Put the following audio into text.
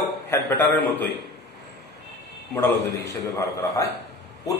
Had বেটারের মতোই modal auxiliary হিসেবে ব্যবহার করা হয়। উড।